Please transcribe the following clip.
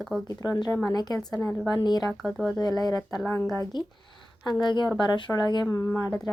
ಹೋಗಿದ್ರು. ಅಂದರೆ ಮನೆ ಕೆಲಸನೇ ಅಲ್ವಾ, ನೀರು ಹಾಕೋದು ಅದು ಎಲ್ಲ ಇರುತ್ತಲ್ಲ, ಹಂಗಾಗಿ ಅವ್ರು ಬರೋಷ್ಟ್ರೊಳಗೆ ಮಾಡಿದ್ರೆ.